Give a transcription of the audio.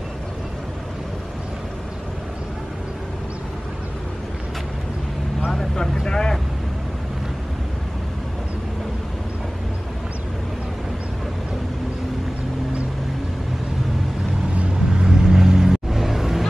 Mana tuan kedai?